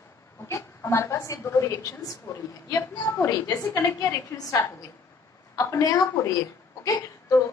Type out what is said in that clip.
Okay, हमारे पास ये दो रिएक्शंस हो रही है, ये अपने आप हो रही है, जैसे कनेक्ट किया रिएक्शन स्टार्ट हो गई, अपने आप हो रही है। ओके, तो।